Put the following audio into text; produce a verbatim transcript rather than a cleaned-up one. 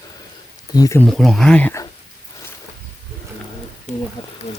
นี่เสียงเหมือนคนร้องไห้อะ นี่นะครับทุกคน